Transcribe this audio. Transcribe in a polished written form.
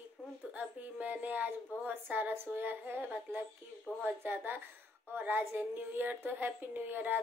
हूँ। तो अभी मैंने आज बहुत सारा सोया है, मतलब कि बहुत ज़्यादा। और आज है न्यू ईयर, तो happy new year आप।